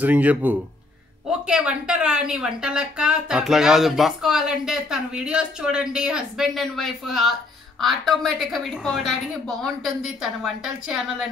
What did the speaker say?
చెప్పు. ఓకే, వంట రాని వంటలక్క అట్లా కాదు. తీసుకోవాలంటే తన వీడియోస్ చూడండి. Husband and wife automatic గా విడిపోవడానికి బాగుంటుంది తన వంటల ఛానల్.